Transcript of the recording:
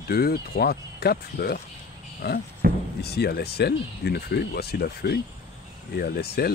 2, 3, 4 fleurs. Hein. Ici à l'aisselle d'une feuille, voici la feuille. Et à l'aisselle,